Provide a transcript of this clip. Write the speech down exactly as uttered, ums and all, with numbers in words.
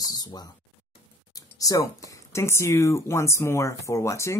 As well. So, thanks you once more for watching.